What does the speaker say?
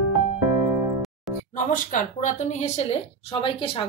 নমস্কার, পুরাতনী হেসেলে সবাইকে স্বাগত।